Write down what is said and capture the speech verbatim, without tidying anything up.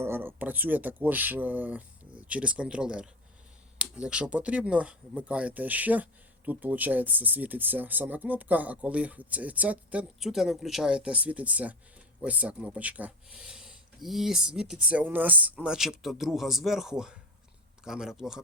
Працює також е, через контролер. Якщо потрібно, вмикаєте ще. Тут, виходить, світиться сама кнопка, а коли ця, цю тену включаєте, світиться ось ця кнопочка. І світиться у нас начебто друга зверху. Камера плохо.